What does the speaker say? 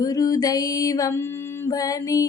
గురుదైవంబని.